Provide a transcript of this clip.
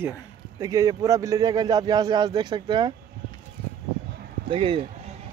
देखिए ये पूरा बिलरियागंज आप यहाँ से देख सकते हैं। देखिए ये।